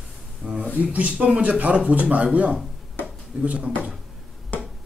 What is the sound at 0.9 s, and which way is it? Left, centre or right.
Speech, right.